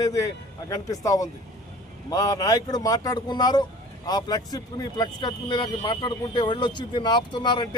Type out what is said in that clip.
అనేది కనిపిస్తూ ఉంది. మా నాయకుడు మాట్లాడుకున్నారు, ఆ ఫ్లెక్స్ కట్టుకునే మాట్లాడుకుంటే వెళ్ళొచ్చి దీన్ని ఆపుతున్నారంటే.